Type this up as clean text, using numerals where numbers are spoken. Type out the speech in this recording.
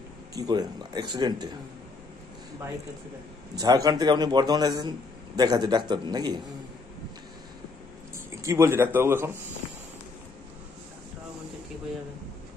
কি করে? অ্যাক্সিডেন্টে? Bike accident. Jharkhand থেকে আপনি বর্ধমানে এসেছেন দেখাতে ডাক্তার নাকি? কি বলছে ডাক্তারবাবু এখন? ডাক্তার বলছে ঠিক হয়ে যাবে।